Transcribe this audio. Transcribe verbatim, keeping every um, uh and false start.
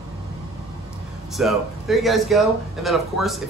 So there you guys go. And then of course, if